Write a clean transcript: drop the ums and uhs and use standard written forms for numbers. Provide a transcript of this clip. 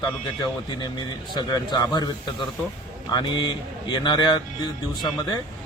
तालुक्याच्या वतीने मी सगळ्यांचा आभार व्यक्त करतो आणि येणाऱ्या दिवसामध्ये.